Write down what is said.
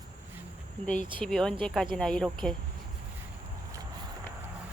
근데 이 집이 언제까지나 이렇게.